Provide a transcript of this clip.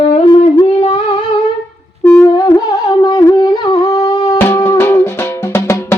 మహిళ, ఓ మహిళ.